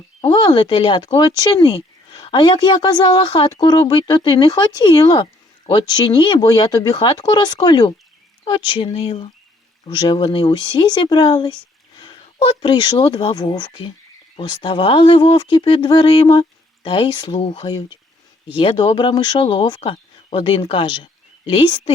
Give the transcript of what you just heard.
Голе телятко, одчини. А як я казала хатку робить, то ти не хотіла. Одчині, бо я тобі хатку розколю. Очинила. Вже вони усі зібрались. От прийшло два вовки. Поставали вовки під дверима та й слухають. Є добра мишоловка. Один каже: "Лізь ти.